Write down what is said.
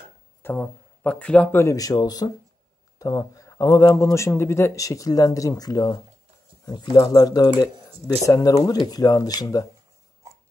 Tamam. Bak külah böyle bir şey olsun. Tamam. Ama ben bunu şimdi bir de şekillendireyim külahı. Hani külahlarda öyle desenler olur ya külahın dışında.